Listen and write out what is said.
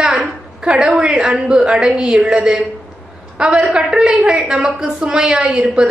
தான் கடவுள் அன்பு அடங்கியுள்ளது. அவர் கட்டளைகள் நமக்கு சுமையாயிருப்பது.